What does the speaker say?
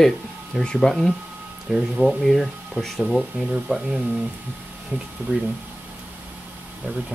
There's your button. There's your voltmeter. Push the voltmeter button and get the reading every time.